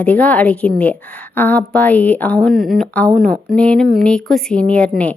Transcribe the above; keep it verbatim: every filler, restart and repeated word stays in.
అడిగింది. ఆ అబ్బాయి అవును అవును నేను నీకు సీనియర్నే.